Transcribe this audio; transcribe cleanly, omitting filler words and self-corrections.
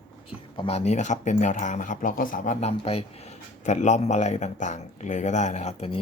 ประมาณนี้นะครับเป็นแนวทางนะครับ เราก็สามารถนำไป flash ROM อะไรต่างๆ เลยก็ได้นะครับ ตัวนี้